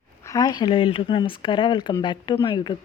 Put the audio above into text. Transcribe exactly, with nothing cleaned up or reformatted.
Hi, hello, ಎಲ್ರಿಗೂ ನಮಸ್ಕಾರ. Welcome back to my YouTube.